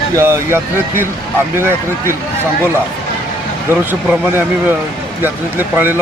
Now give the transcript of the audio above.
यात्रेतील, आंबेगाव यात्रेतील सांगोला दरवर्षीप्रमाणे आम्ही यात्रेतले पाळीला.